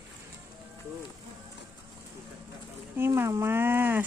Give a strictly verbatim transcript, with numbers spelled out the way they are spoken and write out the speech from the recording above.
Ini mama.